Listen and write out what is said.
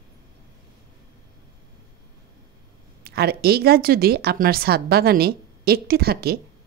আর এই গাছ যদি আপনার ছাদ বাগানে একটি থাকে,